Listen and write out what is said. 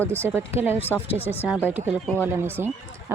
కొద్దిసేపటికి lights off చేసేస్తున్నారు బయటికి వెళ్ళిపోవాలనేసి.